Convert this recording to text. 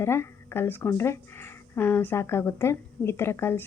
ಥರ ಕಲಿಸ್ಕೊಂಡ್ರೆ ಸಾಕಾಗುತ್ತೆ. ಈ ಥರ.